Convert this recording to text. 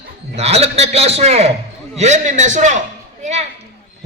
ನಾಲ್ಕನೇ ಕ್ಲಾಸು. ಏನ್ ನಿನ್ನ ಹೆಸರು? ವಿರಾಟ್.